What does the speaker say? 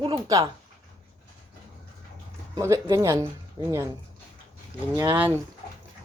Hulog ka. Ganyan, ganyan. Ganyan.